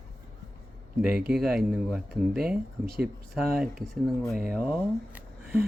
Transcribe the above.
4개가 있는 것 같은데, 그럼 14 이렇게 쓰는 거예요.